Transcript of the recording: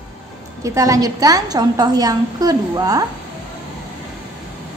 Kita lanjutkan contoh yang kedua.